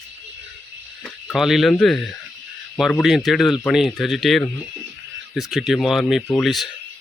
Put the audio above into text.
காலையிலேருந்து மறுபடியும் தேடுதல் பணி தேடிட்டே இருந்தோம். Rescue team, army, police.